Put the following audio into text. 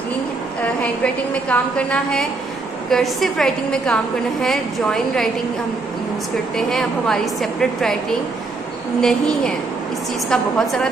Hand writing में काम करना है, कर्सिव राइटिंग में काम करना है, जॉइन राइटिंग हम यूज़ करते हैं। अब हमारी सेपरेट राइटिंग नहीं है। इस चीज़ का बहुत सारा।